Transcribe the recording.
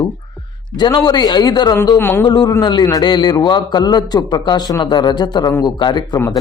ಜನವರಿ 5ರಂದು ಮಂಗಳೂರಿನಲ್ಲಿ ನಡೆಯಲಿರುವ ಕಲ್ಲಚ್ಚು ಪ್ರಕಾಶನದ ರಜತ ರಂಗು ಕಾರ್ಯಕ್ರಮದಲ್ಲಿ.